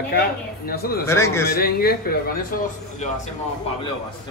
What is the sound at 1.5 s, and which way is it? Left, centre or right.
A man's voice, left.